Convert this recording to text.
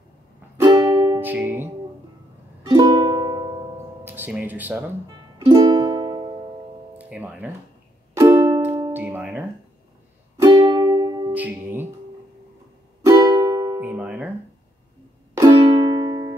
G, C major 7, A minor, D minor, G, E minor.